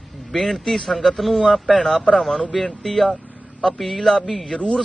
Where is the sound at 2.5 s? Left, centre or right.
Centre.